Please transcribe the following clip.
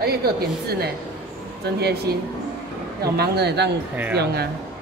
啊，你阁有点字呢，真贴心，有盲人会当用啊。